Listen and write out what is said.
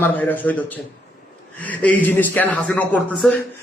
আমার ভাইরা শহীদ হচ্ছে। এই জিনিস কেন হাসিনা করতেছে?